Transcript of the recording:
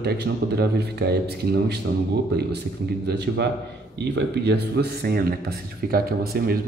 Protect não poderá verificar apps que não estão no Google Play. Você clica em desativar e vai pedir a sua senha, né, para certificar que é você mesmo.